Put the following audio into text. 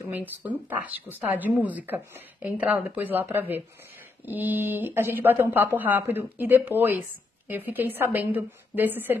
Instrumentos fantásticos, tá? De música. Entra depois lá pra ver. E a gente bateu um papo rápido e depois eu fiquei sabendo desse serviço.